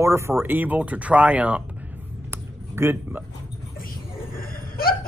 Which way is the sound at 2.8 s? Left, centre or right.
Right.